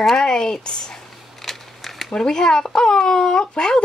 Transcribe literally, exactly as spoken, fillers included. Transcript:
All right. What do we have? Oh, wow.